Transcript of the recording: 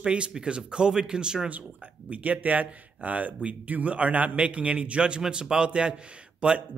Space because of COVID concerns. We get that. We are not making any judgments about that. But